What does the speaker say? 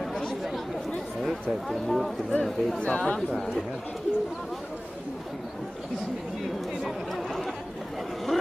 Ja, jetzt hat die Mutter noch ein bisschen runtergegeben.